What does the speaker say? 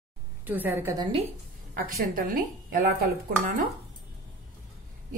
చూశారు కదండి అక్షంతల్ని ఎలా కలుపుకున్నానో.